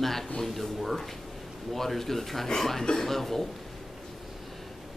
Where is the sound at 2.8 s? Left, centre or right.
Left.